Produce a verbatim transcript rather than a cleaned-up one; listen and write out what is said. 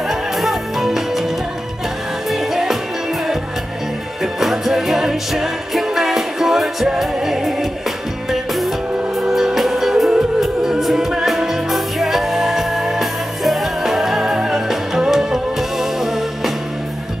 แต่ภาพเธอยังชัดข้างในหัวใจ ไม่รู้ ทำไมแค่ เธอ